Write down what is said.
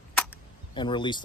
And release.